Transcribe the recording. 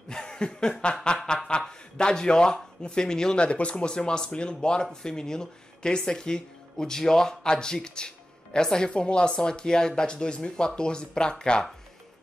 Da Dior, um feminino, né? Depois que eu mostrei o masculino, bora pro feminino, que é esse aqui, o Dior Addict. Essa reformulação aqui é da de 2014 pra cá.